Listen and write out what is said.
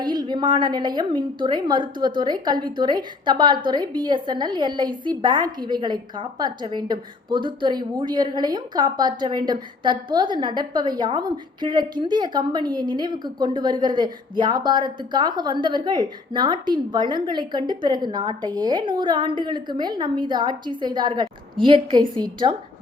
ரயில், விமான நிலையம், மின்துறை, மருத்துவத்துறை, கல்வித்துறை, தபால் துறை, BSNL, LIC, bank இவைகளை காப்பாற்ற வேண்டும். பொதுத்துறை ஊழியர்களையும் காப்பாற்ற வேண்டும். தற்போது நடப்பவை யாவும் கிழக்கிந்திய கம்பெனியை நினைவுக்கு கொண்டு வருகிறது. வியாபாரத்துக்காக வந்தவர்கள் நாட்டின் வளங்களை கண்டு பிறகு நாட்டையே 100 ஆண்டுகளுக்கு மேல் நம் மீது ஆட்சி செய்தார்கள். இயற்கை சீற்றம்,